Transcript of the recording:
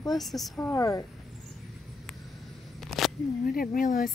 Bless his heart. I didn't realize.